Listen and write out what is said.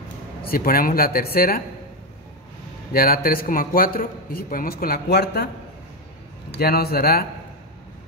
Si ponemos la tercera, ya dará 3,4, y si ponemos con la cuarta, ya nos dará